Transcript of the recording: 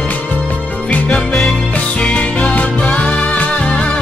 Fijamente sin hablar.